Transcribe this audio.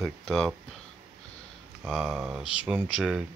Picked up swim jig.